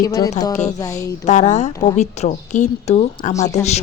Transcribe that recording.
থাকে, তারা পবিত্র, কিন্তু আমাদের।